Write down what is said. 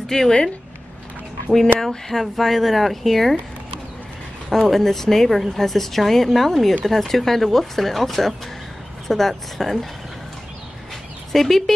Doing. We now have Violet out here. Oh, and this neighbor who has this giant Malamute that has two kind of wolves in it also. So that's fun. Say beep beep.